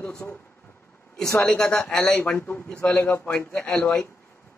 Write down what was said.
दोस्तों, इस वाले का था LI12, इस वाले का पॉइंट का LY।